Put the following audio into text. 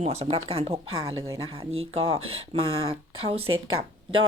เหมาะสำหรับการพกพาเลยนะคะ นี่ก็มาเข้าเซตกับ